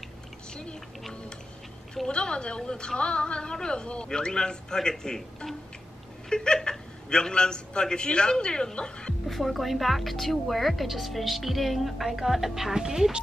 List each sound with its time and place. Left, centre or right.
2.0 s a man's voice: left
9.3 s speech: centre